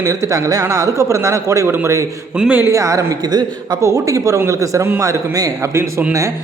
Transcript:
நிறுத்திட்டாங்களே, ஆனால் அதுக்கப்புறம் தானே கோடை விடுமுறை உண்மையிலேயே ஆரம்பிக்குது, அப்போ ஊட்டிக்கு போகிறவங்களுக்கு சிரமமாக இருக்குமே அப்படின்னு சொன்னேன்.